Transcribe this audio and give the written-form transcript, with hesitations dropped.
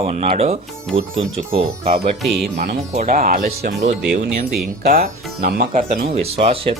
ఉన్నాడో గుర్తుంచుకో. కాబట్టి మనము కూడా ఆలస్యంలో దేవుని యందు ఇంకా నమ్మకతను, విశ్వాస్యత.